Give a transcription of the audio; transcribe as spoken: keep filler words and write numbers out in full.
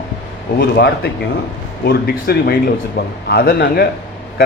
ஒவ்வொரு வார்த்தைக்கும் ஒரு டிக்ஷனரி மைண்டில் வச்சுருப்பாங்க. அதை நாங்கள்.